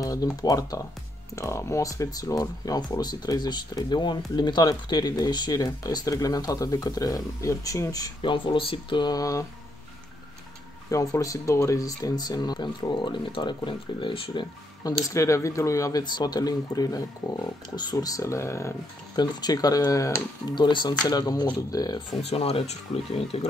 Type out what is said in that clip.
Din poarta MOSFET-ilor, eu am folosit 33 de ohmi. Limitarea puterii de ieșire este reglementată de către R5. Eu am folosit două rezistențe pentru limitarea curentului de ieșire. În descrierea videoului aveți toate linkurile cu sursele pentru cei care doresc să înțeleagă modul de funcționare a circuitului integrat.